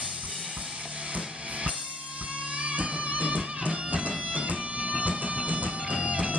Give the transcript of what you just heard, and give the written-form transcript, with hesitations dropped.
(no speech)